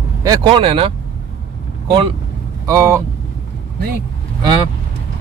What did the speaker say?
ए कौन है ना, कौन? ओ नहीं। हाँ।